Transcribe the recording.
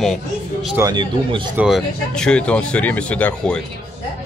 Что они думают, что это он все время сюда ходит.